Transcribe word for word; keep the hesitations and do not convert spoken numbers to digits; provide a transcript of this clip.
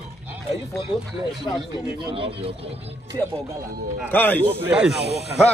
Are you for those players? See about Gala. Kai. Kai.